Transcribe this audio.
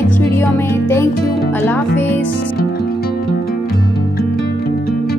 Next video में। Thank you, अल्लाह हाफिज़।